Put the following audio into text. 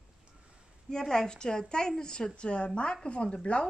Jij blijft tijdens het maken van de blauwe.